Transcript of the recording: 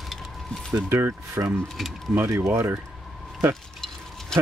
The dirt from muddy water.